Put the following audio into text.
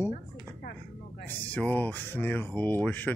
Все в снегу. Еще.